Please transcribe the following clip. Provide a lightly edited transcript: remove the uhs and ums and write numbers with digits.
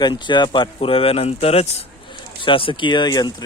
पाठपुराव्यानंतरच शासकीय यंत्रणा.